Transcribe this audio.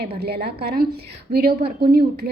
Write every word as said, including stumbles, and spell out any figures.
भरलेला, कारण व्हिडिओ भर कोणी उठले.